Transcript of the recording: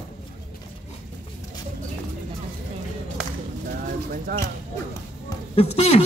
15.